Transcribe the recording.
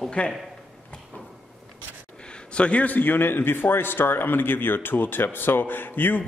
Okay. So here's the unit, and before I start, I'm going to give you a tool tip. So you